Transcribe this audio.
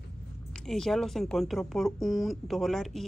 Ella los encontró por $1 y